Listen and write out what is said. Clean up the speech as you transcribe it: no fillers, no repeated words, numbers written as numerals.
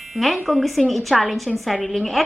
Ngayon, kung gusto niyo i-challenge yung sarili niyo,